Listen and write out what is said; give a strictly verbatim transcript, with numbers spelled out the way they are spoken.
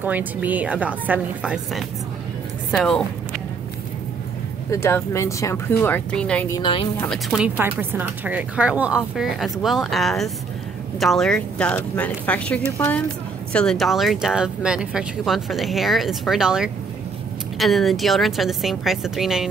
Going to be about seventy-five cents. So the Dove Men Shampoo are three ninety-nine. We have a twenty-five percent off Target Cartwheel offer, as well as dollar Dove manufacturer coupons. So the dollar Dove manufacturer coupon for the hair is for a dollar, and then the deodorants are the same price of three ninety-nine.